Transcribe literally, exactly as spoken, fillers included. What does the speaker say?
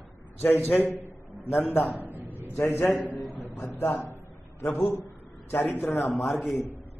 જય જય નંદા, જય જય ભદ્દા. પ્રભુ ચારિત્રના માર્ગે.